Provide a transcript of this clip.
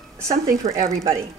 Something for everybody.